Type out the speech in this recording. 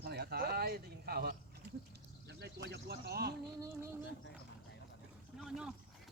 เท่าไหร่ขายได้ยินข่าวฮะ อยากได้ตัวอย่ากลัวต่อ นี่นี่นี่นี่ ย่อย่อ